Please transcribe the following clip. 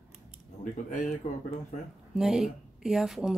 Dan moet ik wat eieren koken dan voor je? Nee, ja, voor onder.